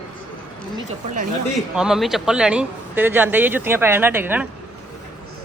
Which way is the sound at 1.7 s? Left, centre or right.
Centre.